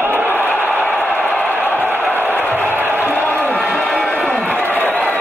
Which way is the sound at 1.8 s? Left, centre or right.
Right.